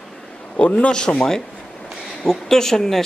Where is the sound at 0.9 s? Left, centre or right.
Left.